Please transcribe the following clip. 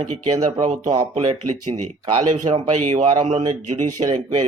కేంద్ర ప్రభుత్వం అప్పులు ఎట్లిచ్చింది? కాళేశ్వరంపై ఈ వారంలోనే జ్యుడిషియల్ ఎంక్వైరీ.